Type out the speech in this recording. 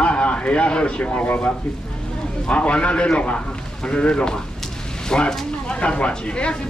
啊，虾仔好，生活我无要紧。啊，原来咧落啊，原来咧落啊，我等偌钱？